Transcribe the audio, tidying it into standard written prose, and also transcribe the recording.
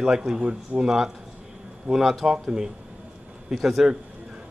Likely will not talk to me because they're.